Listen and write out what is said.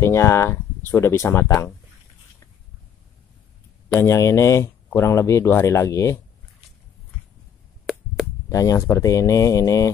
Artinya sudah bisa matang. Dan yang ini kurang lebih 2 hari lagi. Dan yang seperti ini